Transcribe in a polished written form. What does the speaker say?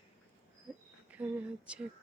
এখানে হচ্ছে।